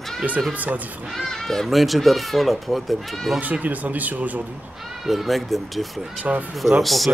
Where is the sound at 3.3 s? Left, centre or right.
Right.